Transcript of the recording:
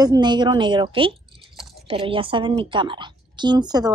Es negro, negro, ¿ok? Pero ya saben mi cámara. $15.